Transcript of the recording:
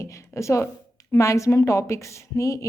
So maximum టాపిక్స్ని.